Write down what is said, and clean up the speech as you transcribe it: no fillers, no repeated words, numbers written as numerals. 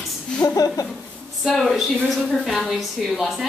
So she moves with her family to Los